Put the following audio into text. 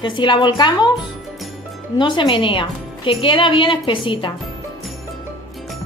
Que si la volcamos no se menea, que queda bien espesita.